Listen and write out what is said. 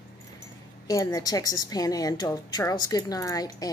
In the Texas Panhandle, Charles Goodnight.